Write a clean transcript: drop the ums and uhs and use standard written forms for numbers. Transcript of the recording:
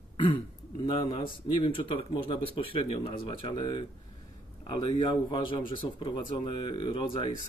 Na nas, nie wiem, czy to tak można bezpośrednio nazwać, ale ja uważam, że są wprowadzone rodzaj